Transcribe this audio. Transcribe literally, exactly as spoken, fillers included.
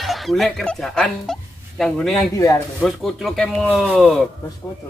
Golek kerjaan yang gone Nang ndi wae arep? Bos kucluk kemo. Bos kucluk.